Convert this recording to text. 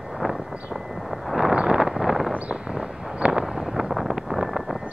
(no speech)